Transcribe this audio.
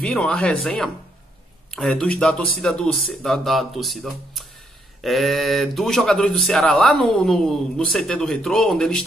Viram a resenha da torcida dos jogadores do Ceará lá no CT do Retrô, onde eles